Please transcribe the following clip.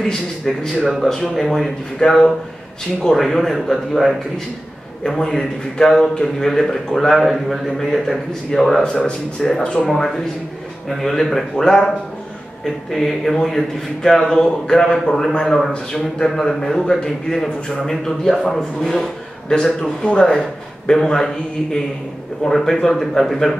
Crisis de la educación, hemos identificado 5 regiones educativas en crisis. Hemos identificado que el nivel de preescolar, el nivel de media está en crisis y ahora se asoma una crisis en el nivel de preescolar. Hemos identificado graves problemas en la organización interna del Meduca que impiden el funcionamiento diáfano y fluido de esa estructura. Vemos allí, con respecto al primer